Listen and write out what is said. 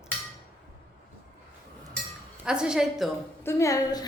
আচ্ছা সাহিত্য, তুমি আর।